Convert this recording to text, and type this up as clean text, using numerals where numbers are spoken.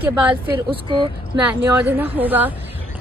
के बाद फिर उसको मैन्योर देना होगा।